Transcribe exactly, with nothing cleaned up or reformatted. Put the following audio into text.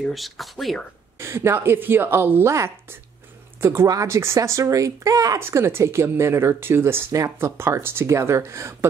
Clear. Now, if you elect the garage accessory, that's gonna take you a minute or two to snap the parts together. But